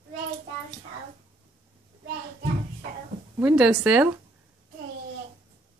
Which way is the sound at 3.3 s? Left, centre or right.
Centre.